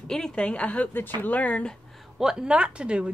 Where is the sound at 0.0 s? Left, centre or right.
Centre.